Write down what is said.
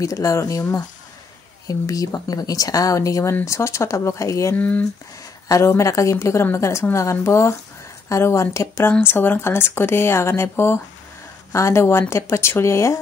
Dal·a ro·ni mo. MB bang·e bang·e cha·a, unigimin short short upload ka·aigen. Aro maidaka gameplay-ko namnika na·song aganbo. Aro one tap-rang saobarang kal·na sikode aganaibo. Angade one tap-ba choliaia.